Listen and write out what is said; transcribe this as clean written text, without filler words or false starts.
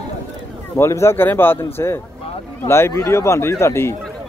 मौलवी साहब, करें बात इनसे, लाइव वीडियो बन रही ਤੁਹਾਡੀ।